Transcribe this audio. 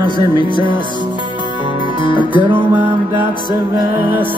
Zemi cest, a kterou mám dát se vést.